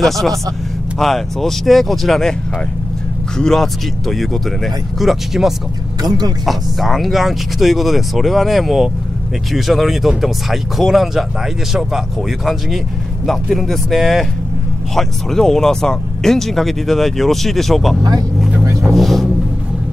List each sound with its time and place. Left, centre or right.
0.0 s speech: centre
3.3 s speech: centre
6.0 s speech: right
6.4 s speech: centre
13.3 s speech: centre
18.9 s vehicle: centre